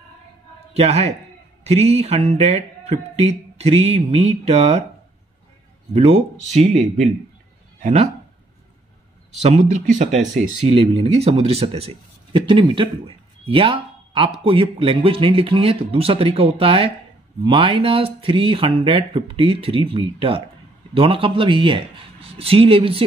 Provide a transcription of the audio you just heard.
क्या है? 353 metre below sea level, है ना, समुद्र की सतह से, सी लेवल यानी कि समुद्री सतह से इतने मीटर बिलो है। या आपको ये लैंग्वेज नहीं लिखनी है तो दूसरा तरीका होता है -353 मीटर। दोनों का मतलब यही है, सी लेवल से।